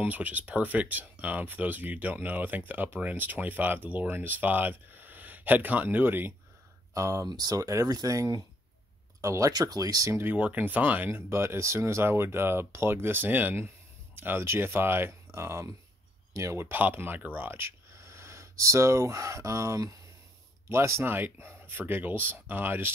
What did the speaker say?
Which is perfect. For those of you who don't know, I think the upper end is 25, the lower end is 5. Head continuity. So everything electrically seemed to be working fine, but as soon as I would plug this in, the GFI would pop in my garage. So last night, for giggles, I just